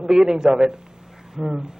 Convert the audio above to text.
Beginnings of it.